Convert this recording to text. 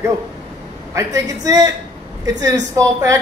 Go. I think it's it. It's in a small package.